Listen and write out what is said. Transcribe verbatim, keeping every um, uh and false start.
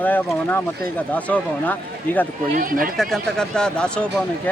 ಭವನ ಮತ್ತು ಈಗ ದಾಸೋಹ ಭವನ. ಈಗ ಅದಕ್ಕೂ ಈಗ ನಡೀತಕ್ಕಂತಕ್ಕಂಥ ದಾಸೋಹ ಭವನಕ್ಕೆ.